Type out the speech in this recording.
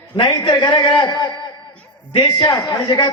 नाही तर घराघरात, देशात आणि जगात.